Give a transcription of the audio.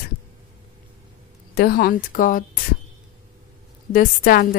The Hunt God, the Standard.